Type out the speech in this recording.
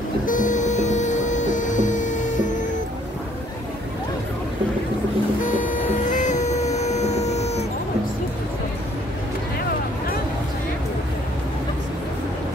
(no speech)